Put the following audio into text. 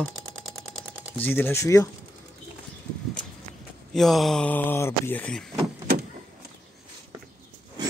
نزيد لها شوية. يا ربي يا كريم.